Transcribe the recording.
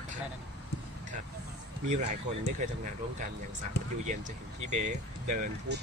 แค่นั้น ครับ มีหลายคนได้เคยทำงานร่วมกันอย่างสามอยู่เย็นจะเห็นพี่เบ๊เดินพูด